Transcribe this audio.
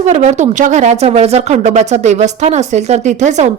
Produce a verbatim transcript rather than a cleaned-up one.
बरोबर तुमच्या घराजवळ जर खंडोबाचं देवस्थान असेल तर तिथे जाऊन.